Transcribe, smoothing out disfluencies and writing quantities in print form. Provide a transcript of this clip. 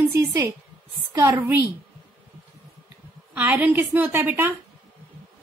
से scurvy. Iron किसमें होता है बेटा?